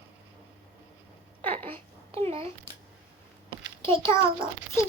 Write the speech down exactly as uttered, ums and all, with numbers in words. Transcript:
Aa, değil mi? Kötü oldu.